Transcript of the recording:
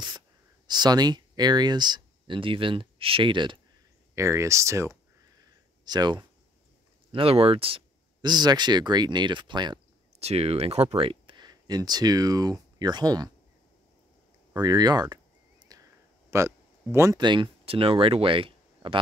Sunny areas and even shaded areas too. So, in other words, this is actually a great native plant to incorporate into your home or your yard. But one thing to know right away about